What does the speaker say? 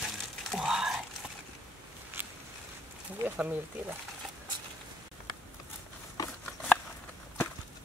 Ui. Ui, samil ti la.